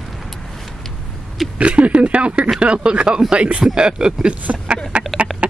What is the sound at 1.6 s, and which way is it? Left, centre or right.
Speech, right.